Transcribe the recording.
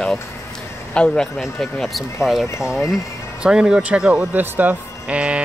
So I would recommend picking up some Parlor Palm. So I'm gonna go check out with this stuff and